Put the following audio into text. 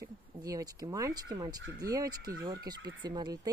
Девочки, мальчики, мальчики, девочки, йорки, шпицы, марльтейны.